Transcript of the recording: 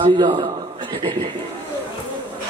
Shriram.